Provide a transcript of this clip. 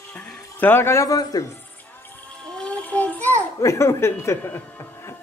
Jalan kaya apa, Cung? Beda. Wih, beda.